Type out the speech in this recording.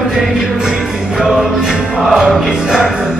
Danger, we can go too far. We start to